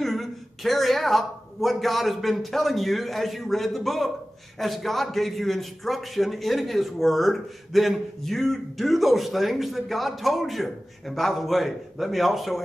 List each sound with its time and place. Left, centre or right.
0.0 s a man's voice: centre